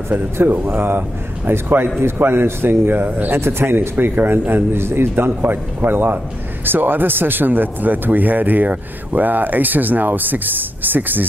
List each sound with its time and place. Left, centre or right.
0.1 s a man's voice: right
3.3 s a man's voice: right